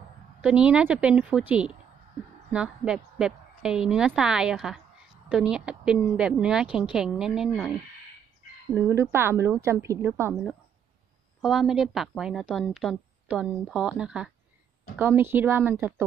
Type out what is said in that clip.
ตัวนี้น่าจะเป็นฟูจิ เนาะแบบไอเนื้อทรายอะค่ะ ตัวนี้เป็นแบบเนื้อแข็งๆแน่นๆหน่อย หรือเปล่าไม่รู้จำผิดหรือเปล่าไม่รู้ เพราะว่าไม่ได้ปักไว้นะตอนเพาะนะคะ ก็ไม่คิดว่ามันจะโต